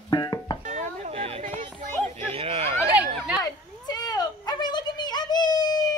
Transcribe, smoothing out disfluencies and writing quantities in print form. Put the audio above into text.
Yeah. Okay, 1, 2, everybody look at me, Evie!